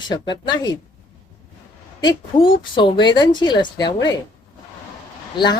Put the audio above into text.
शकत नाहीत. ते खूप संवेदनशील असल्यामुळे लहान.